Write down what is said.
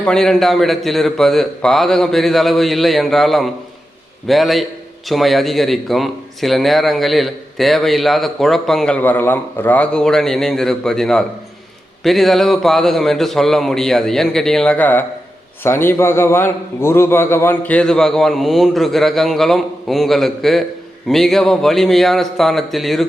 12ஆம் இடத்தில் இருப்பது பாதகம் பெரிதளவு இல்லை என்றாலும் வேலை சுமை அதிகரிக்கும். சில நேரங்களில் தேவையில்லாத குழப்பங்கள் வரலாம். ராகுவுடன் இணைந்திருப்பதினால் பெரிதளவு பாதகம் என்று சொல்ல முடியாது. ஏன்னு கேட்டீங்கன்னாக்கா சனி பகவான், குரு பகவான், கேது பகவான் 3 கிரகங்களும் உங்களுக்கு மிகவும் வலிமையான ஸ்தானத்தில்.